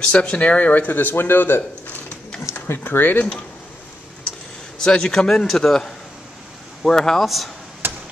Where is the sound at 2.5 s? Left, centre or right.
Left.